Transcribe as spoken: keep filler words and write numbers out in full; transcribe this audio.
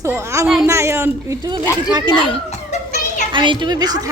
তো আমি না, ইউটিউবে বেশি থাকি না, আমি ইউটিউবে বেশি।